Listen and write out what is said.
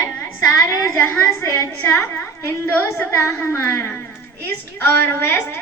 सारे जहां से अच्छा हिंदोस्तां हमारा। ईस्ट और वेस्ट।